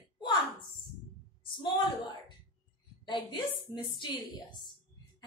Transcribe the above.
Once. Small word. Like this, mysterious.